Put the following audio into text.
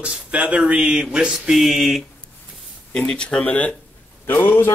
Feathery, wispy, indeterminate. Those are